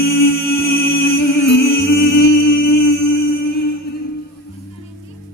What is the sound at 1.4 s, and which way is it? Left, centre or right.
Music, left.